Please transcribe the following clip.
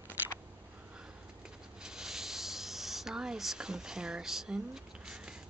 Size comparison.